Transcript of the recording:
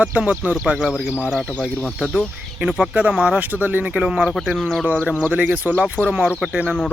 1900 ರೂಪಾಯಿಗಳವರೆಗೆ ಮಾರಾಟವಾಗಿರುವಂಥದ್ದು. ಇನ್ನು ಪಕ್ಕದ ಮಹಾರಾಷ್ಟ್ರದಲ್ಲಿ ಕೆಲವು ಮಾರುಕಟ್ಟೆಯನ್ನು ನೋಡೋದಾದರೆ, ಮೊದಲಿಗೆ ಸೋಲಾಪುರ ಮಾರುಕಟ್ಟೆಯನ್ನು.